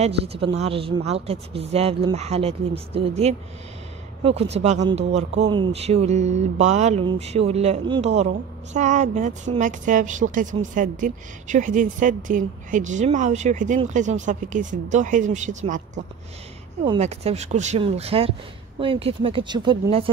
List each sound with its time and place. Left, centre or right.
0.0 s speech: right